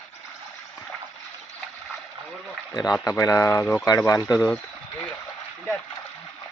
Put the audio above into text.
तर आता पहिला जोकाड बांधतो.